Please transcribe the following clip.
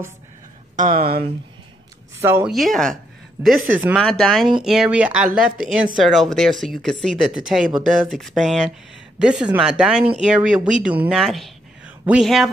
So yeah, this is my dining area. I left the insert over there so you can see that the table does expand. This is my dining area. We have